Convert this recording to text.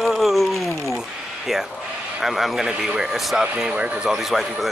Oh, yeah. I'm gonna be weird. Stop being weird because all these white people.